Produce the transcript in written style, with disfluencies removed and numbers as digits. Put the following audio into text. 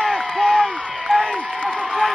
Boy! Hey!